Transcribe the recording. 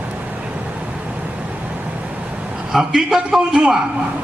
હકીકત કહું છું આ.